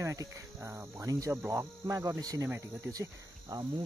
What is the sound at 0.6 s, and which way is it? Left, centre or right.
Cricket, right.